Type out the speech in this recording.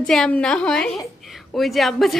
Jam না হয়। ওই যে আব্বা।